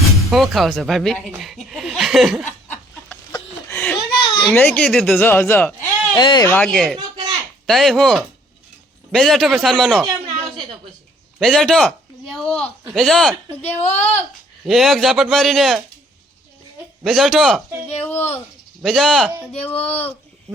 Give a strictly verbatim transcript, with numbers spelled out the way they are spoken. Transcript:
શું ખાવ છો ભાભી? મેં કીધું તું, જો જો એ વાગે તઈ હું બે જાઠો પર સામાનો બે જાઠો બે જા એક ઝાપટ મારીને બે જાઠો બે જા.